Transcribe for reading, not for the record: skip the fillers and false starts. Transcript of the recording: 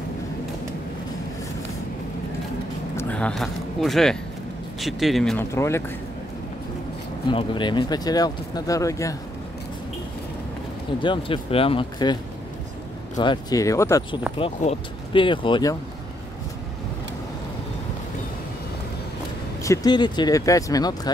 Ага, уже 4 минут ролик. Много времени потерял тут на дороге. Идемте прямо к квартире. Вот отсюда проход. Переходим. 4-5 минут.